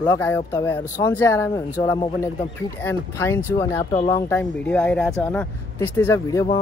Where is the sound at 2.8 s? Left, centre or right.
Centre.